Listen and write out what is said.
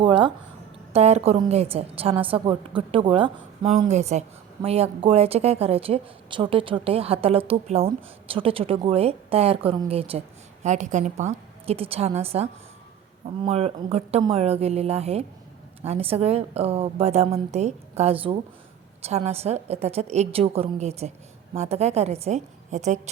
गोळा तयार करून घ्यायचा आहे. छान असा घट्ट गोळा मळून घ्यायचा आहे. मग या गोळ्याचे काय करायचे, छोटे छोटे हाताला तूप लावून छोटे छोटे गोळे तयार करून घ्यायचे. या ठिकाणी पहा किती छान असा घट्ट मळलं गेलेलं आहे आणि सगळे बदाम ते काजू छान असं त्याच्यात एकजीव करून घ्यायचं आहे. मग आता काय करायचं आहे, याचा एक